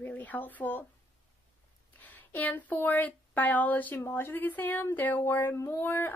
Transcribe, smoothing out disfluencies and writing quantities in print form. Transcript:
Really helpful. And for biology module exam, there were more